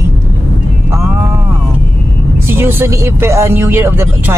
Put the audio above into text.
Oh. So usually if New Year of the